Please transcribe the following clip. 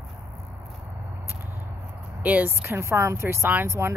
Is confirmed through signs, wonders,